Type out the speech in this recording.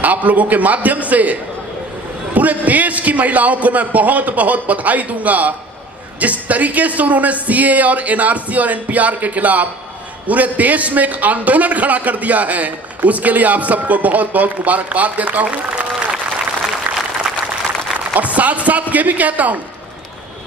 आप लोगों के माध्यम से पूरे देश की महिलाओं को मैं बहुत बहुत बधाई दूंगा, जिस तरीके से उन्होंने सीएए और एनआरसी और एनपीआर के खिलाफ पूरे देश में एक आंदोलन खड़ा कर दिया है, उसके लिए आप सबको बहुत बहुत मुबारकबाद देता हूं। और साथ साथ ये भी कहता हूं।